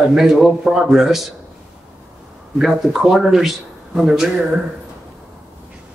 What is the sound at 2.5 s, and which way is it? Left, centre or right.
Speech, centre.